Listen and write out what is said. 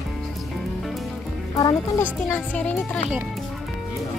Orang ini kan destinasi hari ini terakhir. Iya.